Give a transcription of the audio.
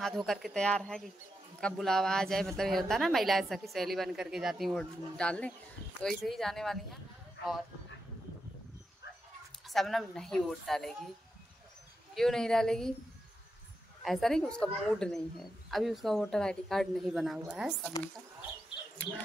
नहा धो करके तैयार है कि कब बुलावा आ जाए। मतलब ये होता है ना, महिलाएं सखी सहेली बन करके जाती हैं वोट डालने, तो ऐसे ही जाने वाली हैं। और शबनम नहीं वोट डालेगी। क्यों नहीं डालेगी? ऐसा नहीं कि उसका मूड नहीं है, अभी उसका voter ID card नहीं बना हुआ है शबनम का।